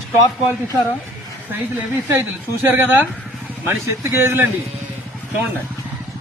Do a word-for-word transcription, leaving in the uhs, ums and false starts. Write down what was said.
Top quality sir. సైజులు heavy సైజులు చూశారు కదా, మనిషి ఎత్తు గేదెలండి చూడండి.